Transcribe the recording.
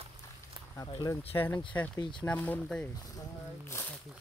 អាភ្លើងឆេះហ្នឹងឆេះ2ឆ្នាំមុនទេ ហ្នឹងហើយ។